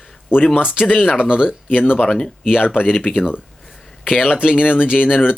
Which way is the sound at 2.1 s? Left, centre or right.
Centre.